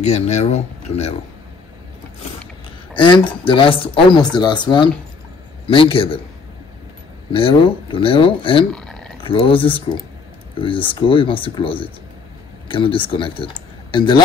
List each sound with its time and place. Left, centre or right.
0.0 s speech: centre
2.9 s speech: centre
7.3 s speech: centre
8.7 s a sound: centre
9.2 s speech: centre